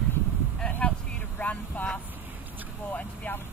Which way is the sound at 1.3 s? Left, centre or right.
Left.